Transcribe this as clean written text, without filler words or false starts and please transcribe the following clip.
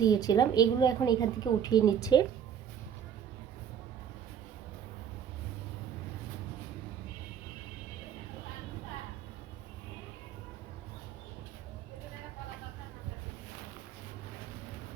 দিয়েছিলাম, এগুলো এখন এখান থেকে উঠিয়ে নিচ্ছে।